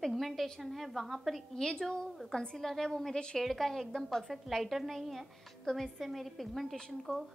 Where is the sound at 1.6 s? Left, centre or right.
Centre.